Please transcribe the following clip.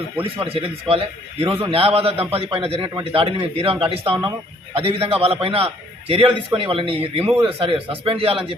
Police వారు చర్యలు తీసుకోవాలి. ఈరోజు న్యాయవాద దంపతి పైన జరిగినటువంటి దాడిని మేము తీవ్రంగా ఖండిస్తూ ఉన్నాము. అదేవిధంగా వాళ్ళపైన చర్యలు తీసుకొని వాళ్ళని సస్పెండ్ చేయాలని చెప్పి.